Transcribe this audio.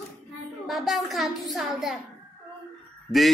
Babam karpuz aldı.